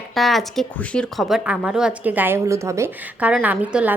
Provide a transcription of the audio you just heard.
একটা আজকে খুশির খবর, আমারও আজকে গায়ে হলুদ হবে, কারণ আমি তো।